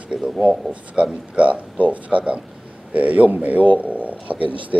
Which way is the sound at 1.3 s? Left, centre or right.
Right.